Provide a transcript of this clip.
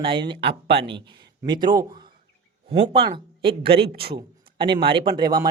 બનાવીને આપવાની. મિત્રો, હું પણ એક ગરીબ છું અને મારે પણ રહેવા માટે.